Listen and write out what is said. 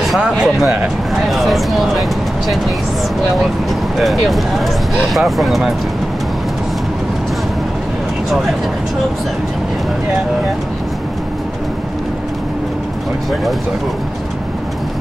Apart from that. So it's more like gently swelling hills. Apart from the mountain. You took over the control zone, didn't you? Yeah. Nice roads though.